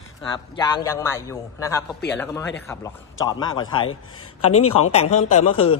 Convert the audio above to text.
นะครับยางยังใหม่อยู่นะครับพอเปลี่ยนแล้วก็ไม่ค่อยได้ขับหรอกจอดมากกว่าใช้ คันนี้มีของแต่งเพิ่มเติมก็คือ